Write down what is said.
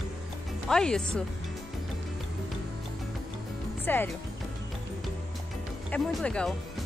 Olha isso. Sério. É muito legal.